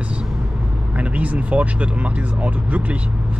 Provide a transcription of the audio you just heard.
Ist ein Riesenfortschritt und macht dieses Auto wirklich